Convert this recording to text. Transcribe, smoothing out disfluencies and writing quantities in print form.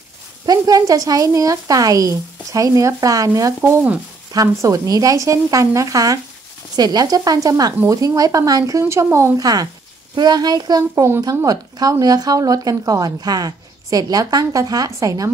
เพื่อนๆจะใช้เนื้อไก่ ใช้เนื้อปลาเนื้อกุ้งทำสูตรนี้ได้เช่นกันนะคะ เสร็จแล้วเจ๊ปานจะหมักหมูทิ้งไว้ประมาณครึ่งชั่วโมงค่ะ เพื่อให้เครื่องปรุงทั้งหมดเข้าเนื้อเข้ารสกันก่อนค่ะ เสร็จแล้วตั้งกระทะใส่น้ำ